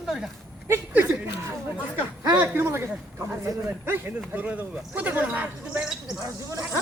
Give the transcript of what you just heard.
হ্যাঁ, কিরকম লাগে? কথা বল।